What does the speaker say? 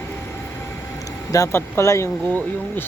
Dapat pala yung